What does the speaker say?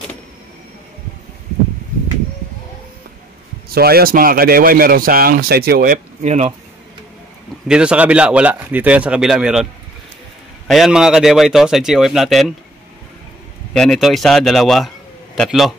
So ayos mga ka-DIY, meron sang side COF. Yun oh. Dito sa kabila wala. Dito yan sa kabila meron. Ayan mga ka-DIY, ito side COF natin. Yan ito, isa, dalawa, tatlo.